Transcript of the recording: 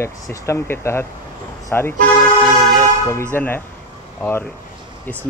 System के तहत सारी चीज़ें की हुई है, प्रोविज़न है और इसमें।